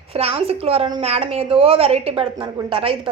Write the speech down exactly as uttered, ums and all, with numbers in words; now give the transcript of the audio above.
శ్రావణ శుక్రవారం మేడం ఏదో వెరైటీ పెడుతుంది అనుకుంటారా? ఇది.